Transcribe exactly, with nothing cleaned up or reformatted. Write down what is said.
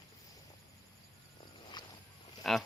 เอา